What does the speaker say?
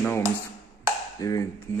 Nao Eventinde.